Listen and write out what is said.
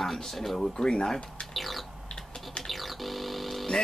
Anyway, we're green now.